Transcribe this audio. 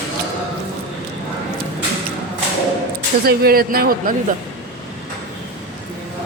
तसं वेळेत नाही होत ना तिथं.